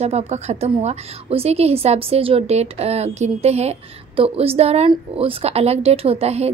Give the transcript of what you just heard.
जब आपका ख़त्म हुआ उसी के हिसाब से जो डेट गिनते हैं, तो उस दौरान उसका अलग डेट होता है।